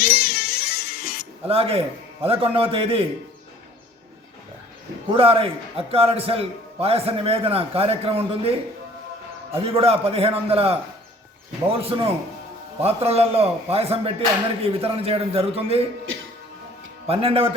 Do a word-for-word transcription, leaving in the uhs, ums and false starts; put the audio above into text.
అలాగే పదకొండవ తేదీ కూడారై అక్కారడిసెల్ పాయస నివేదన కార్యక్రమం ఉంటుంది. అవి కూడా పదిహేను వందల బౌల్స్ను పాత్రలలో పాయసం పెట్టి అందరికీ వితరణ చేయడం జరుగుతుంది. పన్నెండవ.